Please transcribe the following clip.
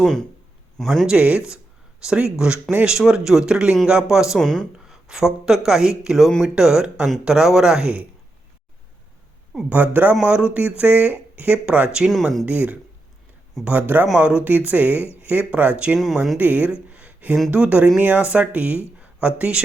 म्हणजेच श्री घृष्णेश्वर ज्योतिर्लिंगापासून फक्त काही किलोमीटर अंतरावर आहे. भद्रा मारुतीचे हे प्राचीन मंदिर. भद्रा मारुतीचे हे प्राचीन मंदिर हिंदू धर्मियासाठी अतिशय.